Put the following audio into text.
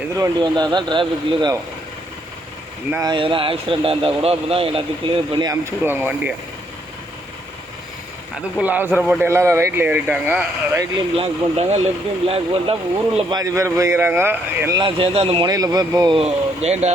எதிர் வண்டி வந்தால் தான் டிராஃபிக் கிளியர் ஆகும். என்ன எதனா ஆக்சிடெண்ட்டாக இருந்தால் கூட அப்போ தான் எல்லாத்தையும் கிளியர் பண்ணி அமுச்சு விடுவாங்க வண்டியை. அதுக்குள்ளே அவசரப்பட்டு எல்லோரும் ரைட்டில் ஏறிட்டாங்க. ரைட்லேயும் பிளாக் பண்ணிட்டாங்க, லெஃப்ட்லேயும் பிளாக் பண்ணிட்டா ஊருள்ள பாதி பேர் போய்க்கிறாங்க. எல்லாம் சேர்ந்து அந்த முனையில் போய் இப்போது ஜெயிண்ட்.